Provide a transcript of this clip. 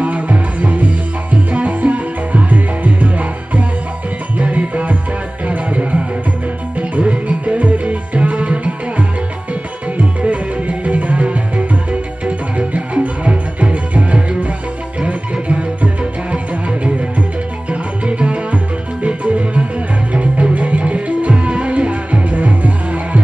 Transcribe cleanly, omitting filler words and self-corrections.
Kamari basa arek nyeun nyarita sacara bahasa teu disangka, teu disangka padahal teh sarua resep pancen kasalira, tapi dalah dikumaha kuring geus aya nu boga.